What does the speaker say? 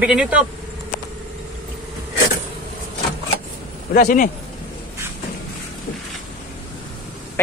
Bikin YouTube. Udah sini.